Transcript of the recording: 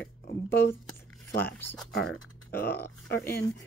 Both flaps are in.